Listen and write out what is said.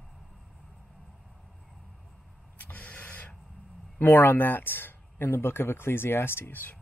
More on that in the book of Ecclesiastes.